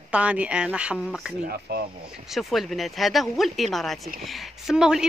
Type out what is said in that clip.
طاني أنا حمقني. شوفوا البنات، هذا هو الإماراتي، سموه.